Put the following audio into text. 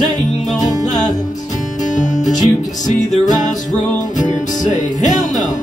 Same old lines, but you can see their eyes roll, hear 'em say, hell no.